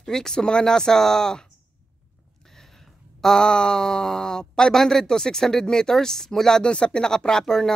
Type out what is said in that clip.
Week. So mga nasa 500 to 600 meters mula doon sa pinaka-proper na.